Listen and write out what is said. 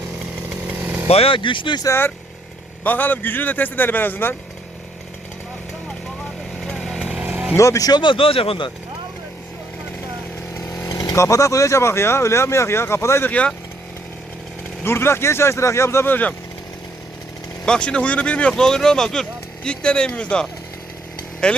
Bayağı güçlüyse eğer bakalım gücünü de test edelim en azından. No, bir şey olmaz, ne olacak ondan? Kapatak öylece bak ya, öyle yapmayak ya, kapataydık ya. Durdurak geri çalıştırak ya Muzaffer hocam. Bak şimdi huyunu bilmiyor, ne olur ne olmaz, dur. İlk deneyimimiz daha.